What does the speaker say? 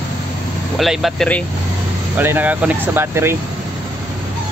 Walay battery. Walay nakakonect sa battery.